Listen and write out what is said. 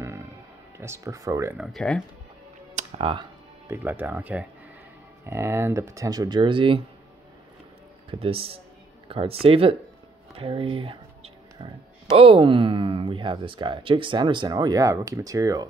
Jesper Froden, okay. Ah, big letdown, okay. And the potential jersey. Could this card save it? Perry. Boom! We have this guy. Jake Sanderson. Oh yeah, rookie material.